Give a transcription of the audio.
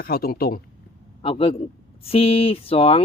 เข้าตรง เอาก็42